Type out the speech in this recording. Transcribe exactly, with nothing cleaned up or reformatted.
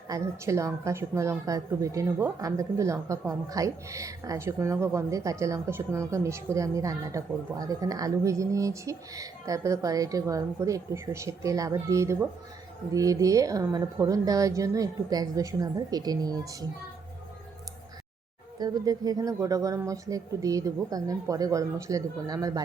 আর হচ্ছে লঙ্কা, শুকনো লঙ্কা একটু বেটে নেবো। আমরা কিন্তু লঙ্কা কম খাই, আর শুকনো লঙ্কা কম দিয়ে কাঁচা লঙ্কা শুকনো লঙ্কা মিক্স করে আমি রান্নাটা করব। আর এখানে আলু ভেজে নিয়েছি। তারপরে কড়াইটা গরম করে একটু সর্ষের তেল আবার দিয়ে দেবো। দিয়ে দিয়ে মানে ফোড়ন দেওয়ার জন্য একটু পেঁয়াজ রসুন আবার কেটে নিয়েছি। তারপর দেখে এখানে গোটা গরম মশলা একটু দিয়ে দেবো, কারণ আমি পরে গরম মশলা দেবো না, আমার।